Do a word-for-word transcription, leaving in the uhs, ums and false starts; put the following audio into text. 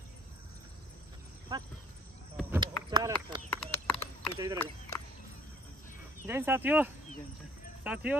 चार आठ सात। इधर आ। जय हिंद साथियों। साथियों।